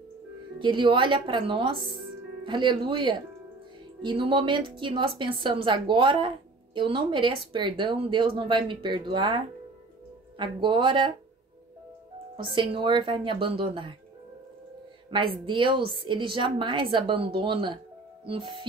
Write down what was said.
Que Ele olha para nós, aleluia, e no momento que nós pensamos, agora eu não mereço perdão, Deus não vai me perdoar, agora o Senhor vai me abandonar. Mas Deus, Ele jamais abandona um filho.